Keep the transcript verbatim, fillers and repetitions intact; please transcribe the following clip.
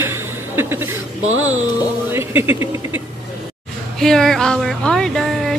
Bye! Here are our orders.